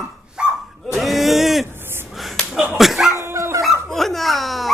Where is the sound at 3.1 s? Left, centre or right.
Right.